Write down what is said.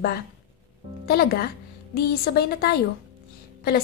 Ba? Talaga? Di sabay na tayo.